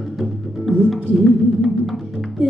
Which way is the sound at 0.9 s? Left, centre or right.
Centre.